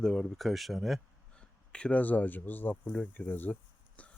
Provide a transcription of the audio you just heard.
De var birkaç tane. Kiraz ağacımız, Napolyon kirazı.